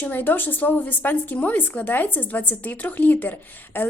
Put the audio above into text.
Що найдовше слово в іспанській мові складається з 23 літер.